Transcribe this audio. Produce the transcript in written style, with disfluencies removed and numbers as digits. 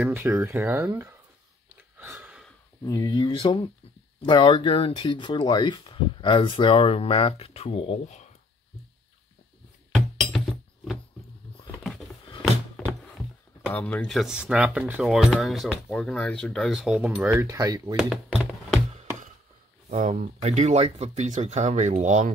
Into your hand. You use them. They are guaranteed for life, as they are a Mac tool. They just snap into the organizer. The organizer does hold them very tightly. I do like that these are kind of a long